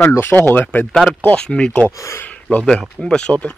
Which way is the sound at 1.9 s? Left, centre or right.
Left.